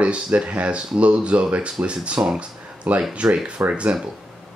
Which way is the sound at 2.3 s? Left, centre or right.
Right.